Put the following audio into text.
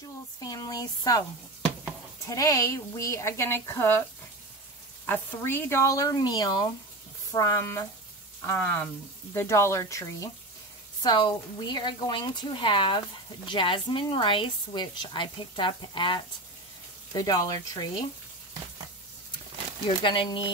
Julz family. So today we are going to cook a $3 meal from the Dollar Tree. So we are going to have jasmine rice, which I picked up at the Dollar Tree. You're going to